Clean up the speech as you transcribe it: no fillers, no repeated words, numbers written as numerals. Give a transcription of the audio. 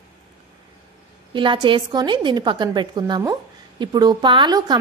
ఇలా చేసుకొని దీన్ని పక్కన పెట్టుకుందాము. ఇప్పుడు పాలు.